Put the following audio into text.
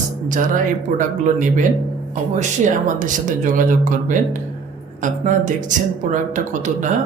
যারা এই প্রোডাক্টগুলো নেবেন অবশ্যই আমাদের সাথে যোগাযোগ করবেন। আপনারা দেখছেন প্রোডাক্টটা কতটা।